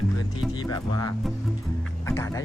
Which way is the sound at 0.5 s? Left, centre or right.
Centre.